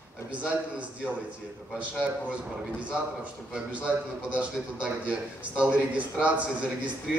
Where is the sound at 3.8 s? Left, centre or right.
Centre.